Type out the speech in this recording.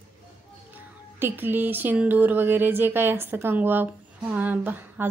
टिकली, सिंदूर वगैरे जे काही असतं, कंगवा.